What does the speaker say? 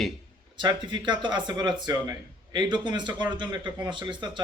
Certificato assicurazione, এই ডকুমেন্টসটা করার জন্য একটা কমার্শিয়ালিস্তা।